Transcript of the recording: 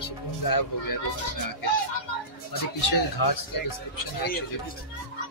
सुकून गायब हो गया रिवर में आके। और ये पीछे घाट का डिस्क्रिप्शन है एक्चुअली।